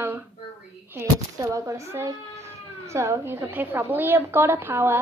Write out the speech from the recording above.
Here's so I gotta say. So you can pick from Liam, Got a Power.